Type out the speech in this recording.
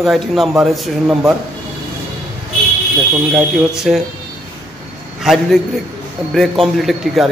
গাড়িটির number, registration number. দেখুন, গাড়িটি হচ্ছে hydraulic break complete একটি গাড়ি।